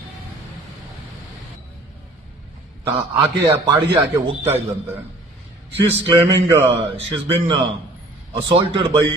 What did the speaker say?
ಆಕೆ ಪಾಡಿಗೆ ಆಕೆ ಹೋಗ್ತಾ ಇಲ್ಲಂತೆ. She is claiming she's been assaulted by.